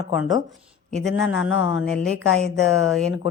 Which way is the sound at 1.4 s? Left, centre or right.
Left.